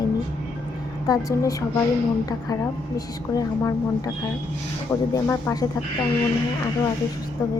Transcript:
তার জন্য সবারই মনটা খারাপ, বিশেষ করে আমার মনটা খারাপ। ও যদি আমার পাশে থাকতো আমি মনে হয় আরও আগে সুস্থ হয়ে।